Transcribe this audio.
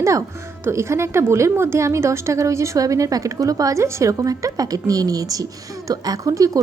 দাও। তো এখানে একটা বোলের মধ্যে আমি 10 টাকার ওই যে সয়াবিনের প্যাকেটগুলো পাওয়া যায় সেরকম একটা প্যাকেট নিয়ে নিয়েছি। তো এখন কি করব?